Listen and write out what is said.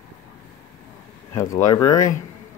Have the library.